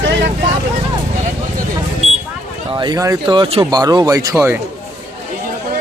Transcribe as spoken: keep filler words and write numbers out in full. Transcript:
আর এখানে দেখতে পাচ্ছ বারো বাই ছয়।